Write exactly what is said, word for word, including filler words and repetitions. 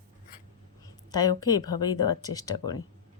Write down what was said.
তাই ওকে এইভাবেই দেওয়ার চেষ্টা করি।